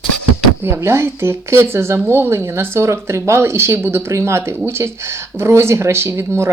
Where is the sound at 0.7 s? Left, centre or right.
Right.